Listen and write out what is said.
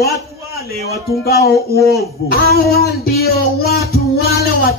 Watu wale watungao uovu. Hawa ndio watu wale.